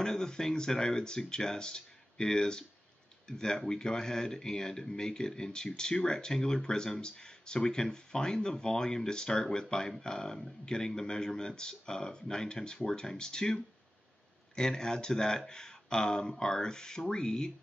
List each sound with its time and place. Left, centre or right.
0.0 s a man's voice: centre